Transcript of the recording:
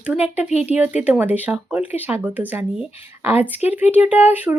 নতুন একটা ভিডিওতে তোমাদের সকলকে স্বাগত জানিয়ে আজকের ভিডিওটা শুরু।